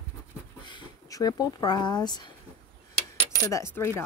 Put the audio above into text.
Triple prize. So that's $3.